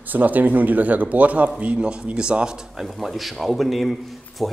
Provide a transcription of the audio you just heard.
So, nachdem ich nun die Löcher gebohrt habe, wie gesagt, einfach mal die Schraube nehmen. Vorher